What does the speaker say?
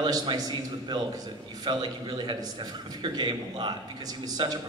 My scenes with Bill because you felt like you really had to step up your game a lot because he was such a